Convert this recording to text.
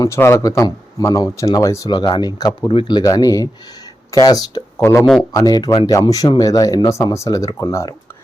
సంవత్సరాల క్రితం మనం చిన్న వయసులో కానీ ఇంకా పూర్వీకులు కానీ క్యాస్ట్, కులము అనేటువంటి అంశం మీద ఎన్నో సమస్యలు ఎదుర్కొన్నారు.